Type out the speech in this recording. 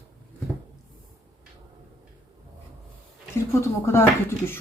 Tripodum o kadar kötü ki şu.